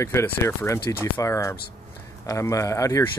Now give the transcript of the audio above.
Fiddes here for MTG Firearms. I'm out here